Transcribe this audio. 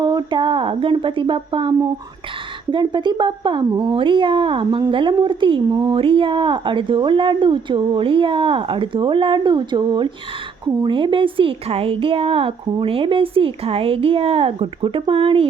મોટા, ગણપતિ બાપ્પા મોટા, ગણપતિ બાપ્પા મોરિયા, મંગલમૂર્તિ મોરિયા, અડધો લાડુ ચોળિયા, અડધો લાડુ ચોળી, ખૂણે બેસી ખાઈ ગયા, ખૂણે બેસી ખાઈ ગયા, ઘૂંટ ઘૂંટ પાણી.